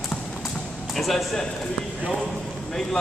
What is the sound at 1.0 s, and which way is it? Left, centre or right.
Speech, centre.